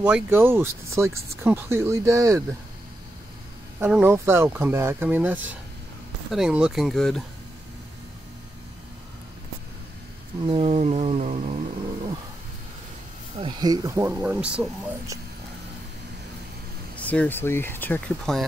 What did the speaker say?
White ghost. It's like it's completely dead. I don't know if that'll come back. I mean, that ain't looking good. No, no, no, no, no, no, no. I hate hornworms so much. Seriously, check your plant.